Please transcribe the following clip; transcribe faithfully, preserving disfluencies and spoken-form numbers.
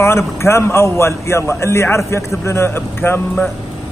بكم أول؟ يلا اللي يعرف يكتب لنا بكم.